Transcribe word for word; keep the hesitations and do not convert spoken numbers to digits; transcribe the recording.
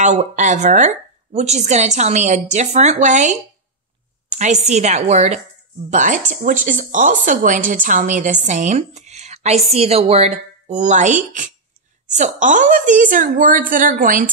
However, which is gonna tell me a different way. I see that word but, which is also going to tell me the same. I see the word like. So all of these are words that are going